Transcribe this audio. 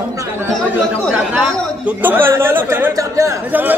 Chú Túc ơi, nói là 100% nhá.